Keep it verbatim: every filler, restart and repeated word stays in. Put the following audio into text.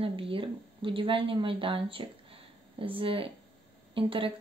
Набір, будівельний майданчик з інтерактивним.